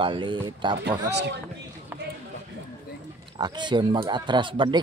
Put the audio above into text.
Bali tapos. Aksyon mag-atras balik.